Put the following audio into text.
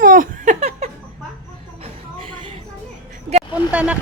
Mo. Punta na.